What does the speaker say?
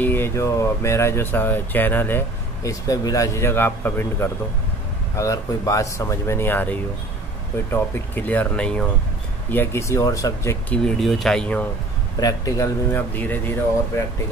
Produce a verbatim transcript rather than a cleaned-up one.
ये जो मेरा जो चैनल है, इस पर बिला झिझक आप कमेंट कर दो, अगर कोई बात समझ में नहीं आ रही हो, कोई टॉपिक क्लियर नहीं हो, या किसी और सब्जेक्ट की वीडियो चाहिए हो। प्रैक्टिकल भी मैं अब धीरे धीरे और प्रैक्टिकल।